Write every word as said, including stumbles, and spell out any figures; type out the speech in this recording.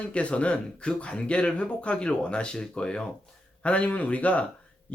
하나님께서는 그 관계를 회복하기를 원하실 거예요. 하나님은 우리가